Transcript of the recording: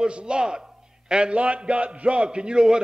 Was Lot. And Lot got drunk, and you know what